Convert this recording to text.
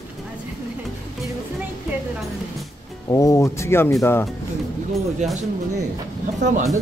아, 쟤네 이름 snakehead라는 애. 오, 특이합니다. 이거 이제 하신 분이 합사하면 안.